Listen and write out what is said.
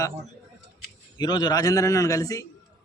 ఈరోజు రాజేంద్ర అన్నను కలిసి.